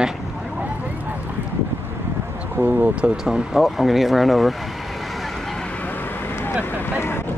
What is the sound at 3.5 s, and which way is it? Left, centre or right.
Speech, centre.